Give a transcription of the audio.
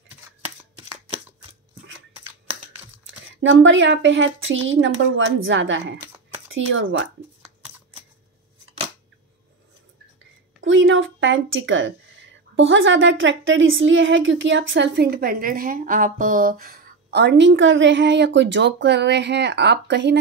Number यहाँ पे है 3, नंबर 1 ज़्यादा है, 3 और 1। Queen of pentacle बहुत ज़्यादा अट्रैक्टेड इसलिए है क्योंकि आप सेल्फ इंडिपेंडेंट हैं, आप अर्निंग कर रहे हैं या कोई जॉब कर रहे हैं, आप कहीं ना